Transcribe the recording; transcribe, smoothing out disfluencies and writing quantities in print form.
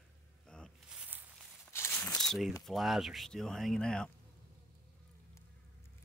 You can see the flies are still hanging out.